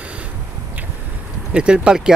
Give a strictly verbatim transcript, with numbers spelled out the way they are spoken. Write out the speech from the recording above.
Este es el parque.